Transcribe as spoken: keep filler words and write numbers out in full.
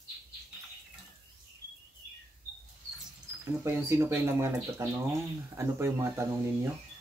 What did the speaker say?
Ano pa yung, sino pa yung mga nagtatanong? Ano pa yung mga tanong ninyo?